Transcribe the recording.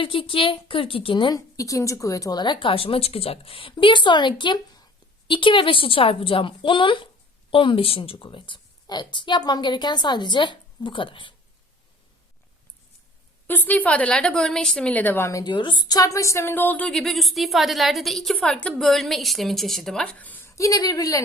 42, 42'nin ikinci kuvveti olarak karşıma çıkacak. Bir sonraki 2 ve 5'i çarpacağım. 10'un 15. kuvveti. Evet, yapmam gereken sadece bu kadar. Üslü ifadelerde bölme işlemiyle devam ediyoruz. Çarpma işleminde olduğu gibi üslü ifadelerde de iki farklı bölme işlemi çeşidi var. Yine birbirlerine